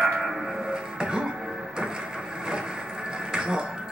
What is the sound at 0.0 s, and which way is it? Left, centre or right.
Music, centre.